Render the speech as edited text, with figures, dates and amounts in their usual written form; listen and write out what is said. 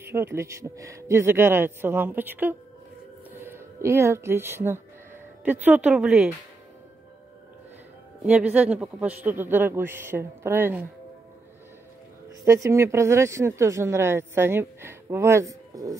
Все отлично. Здесь загорается лампочка. И отлично. 500 рублей. Не обязательно покупать что-то дорогущее. Правильно? Кстати, мне прозрачные тоже нравятся. Они бывают.